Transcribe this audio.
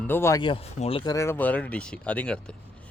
എന്തോ ഭാഗ്യം, മുള്ളിക്കറിയുടെ വേറൊരു ഡിഷ് ആദ്യം കടുത്ത്.